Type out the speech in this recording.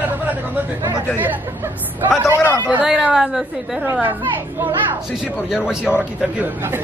Espérate, cuando te diga. Ah, estamos grabando. Yo estoy grabando, sí, estoy rodando. Sí, pero ya lo voy a decir ahora aquí, tranquilo.